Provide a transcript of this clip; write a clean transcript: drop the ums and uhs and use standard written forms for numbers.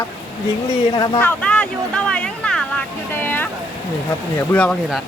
หญิงลีนะครับเนาะ เขาต้าอยู่แต่ว่ายังน่ารักอยู่เด้ นี่ครับเนี่ยเบื่อบางนี่แหละ